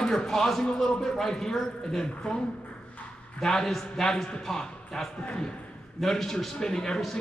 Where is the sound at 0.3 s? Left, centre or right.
Centre.